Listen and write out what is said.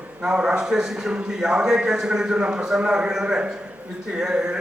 ನಾವು ರಾಷ್ಟ್ರೀಯ ಶಿಕ್ಷಣ ಸಮಿತಿ ಯಾವುದೇ ಕೆಲಸಗಳಿದ್ರು ನಾವು ಪ್ರಸನ್ನ ಅವ್ರು ಹೇಳಿದ್ರೆ ವಿತ್.